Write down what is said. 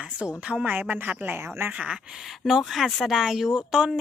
สูงเท่าไม้บรรทัดแล้วนะคะ นกหัสดายุต้น